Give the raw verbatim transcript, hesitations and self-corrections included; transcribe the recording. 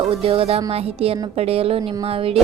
ಉದ್ಯೋಗದ ಮಾಹಿತಿಯನ್ನು ಪಡೆಯಲು ನಿಮ್ಮ ವಿಡಿಯೋ.